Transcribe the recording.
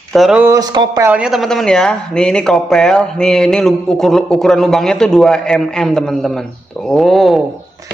Terus kopelnya teman-teman ya. Nih ini kopel. Nih ini ukuran lubangnya tuh 2 mm teman-teman. Tuh.